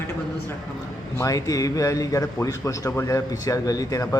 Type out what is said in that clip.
માટે બંદોબસ્ત રાખવામાં આવેલો છે. માહિતી એવી બી આવેલી, જ્યારે પોલીસ કોન્સ્ટેબલ જ્યારે પીસીઆર ગયેલી તેના પર.